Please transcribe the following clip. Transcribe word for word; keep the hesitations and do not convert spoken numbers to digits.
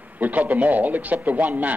We caught them all except the one man.